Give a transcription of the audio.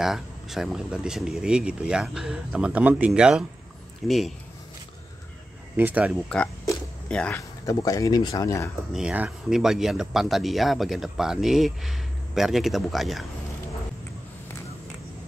Saya mau ganti sendiri gitu ya. Teman-teman tinggal ini setelah dibuka ya, kita buka yang ini misalnya nih ya. Ini bagian depan tadi ya, bagian depan nih pernya kita buka aja.